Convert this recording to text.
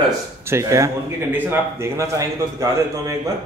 ठीक है। फोन की कंडीशन आप देखना चाहेंगे तो दिखा देता हूँ मैं एक बार।